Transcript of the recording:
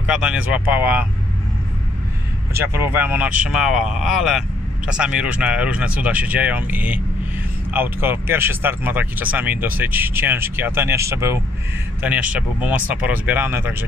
Blokada nie złapała, choć ja próbowałem, ona trzymała, ale czasami różne cuda się dzieją i autko, pierwszy start ma taki czasami dosyć ciężki, a ten jeszcze był mocno porozbierany, także.